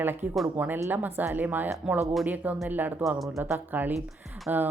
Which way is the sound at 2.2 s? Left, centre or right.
Right.